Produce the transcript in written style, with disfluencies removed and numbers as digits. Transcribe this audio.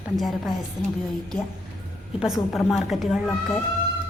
പഞ്ചാര പായസത്തിന് ഉപയോഗിക്കുക. ഇപ്പോൾ സൂപ്പർ മാർക്കറ്റുകളിലൊക്കെ.